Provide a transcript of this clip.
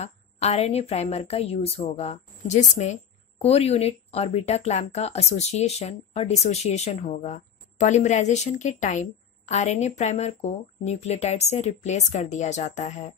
RNA primer का use होगा, जिसमें कोर यूनिट और बीटा क्लैम्प का एसोसिएशन और डिसोसिएशन होगा। पॉलीमराइजेशन के time RNA primer को न्यूक्लियोटाइड से रिप्लेस कर दिया जाता है।